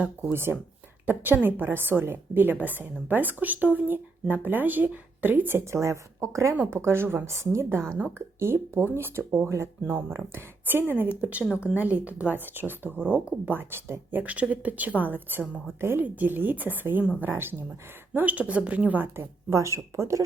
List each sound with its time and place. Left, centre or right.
0.2 s a woman's voice: right